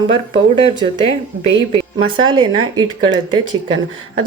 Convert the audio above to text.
Sambar powder ಜೊತೆ ಬೇಯ್ಬೇಕು, ಮಸಾಲೆನ ಇಟ್ಕೊಳ್ಳುತ್ತೆ chicken. ಅದು.